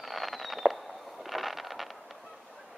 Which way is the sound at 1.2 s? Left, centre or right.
Centre.